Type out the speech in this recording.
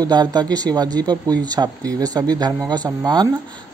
उदारता की शिवाजी पर पूरी छाप थी। वे सभी धर्मों का सम्मान।